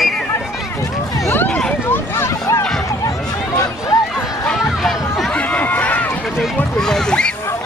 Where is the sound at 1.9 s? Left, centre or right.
Left.